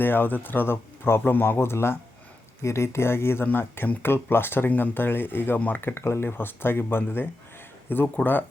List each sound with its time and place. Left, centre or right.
0.0 s speech: left
2.6 s speech: left
3.4 s speech: left
5.5 s speech: left
5.8 s speech: left
6.2 s speech: left